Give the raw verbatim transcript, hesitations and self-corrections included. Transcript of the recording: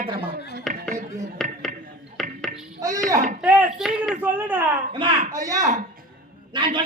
ஐயா. டேய், சீக்கிரம் சொல்லுடா. ஏம்மா? ஐயா. நான்.